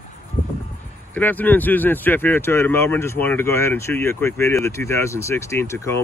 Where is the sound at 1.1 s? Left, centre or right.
Centre.